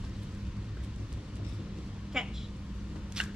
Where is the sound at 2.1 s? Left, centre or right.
Centre.